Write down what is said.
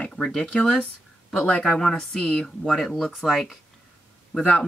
Like ridiculous, but like I want to see what it looks like without.